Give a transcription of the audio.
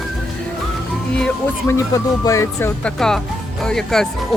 І ось мені подобається от така якась.